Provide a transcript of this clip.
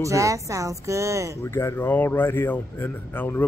Jazz sounds good. We got it all right here on the river.